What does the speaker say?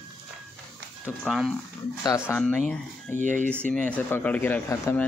तो काम इतना आसान नहीं है। ये इसी में ऐसे पकड़ के रखा था मैंने।